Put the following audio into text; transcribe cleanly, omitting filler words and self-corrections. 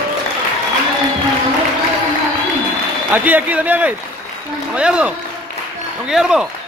Aquí, aquí, Damián, ahí. Don Gallardo. Don Guillermo.